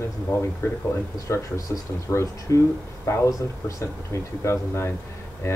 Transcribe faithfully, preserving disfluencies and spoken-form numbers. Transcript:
Involving critical infrastructure systems rose two thousand percent between two thousand nine and